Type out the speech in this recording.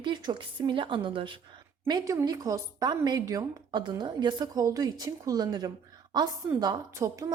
Birçok isim ile anılır. Medyum Likos, ben medyum adını yasak olduğu için kullanırım. Aslında toplum